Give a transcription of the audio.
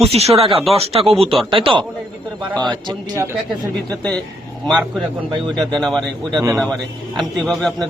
2500 টাকা 10টা কবুতর, তাই তো? ফোনের ভিতরে বারবার ফোন দিয়া আচ্ছা, ঠিক আছে। প্যাকেজের ভিতরে মার্ক করে কোন ভাই ওইটা দেন আমারে, ওইটা দেন আমারে। আমি তো এভাবে আপনার।